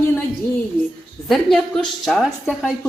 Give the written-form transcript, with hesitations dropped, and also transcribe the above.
Надії, зернятко щастя хай.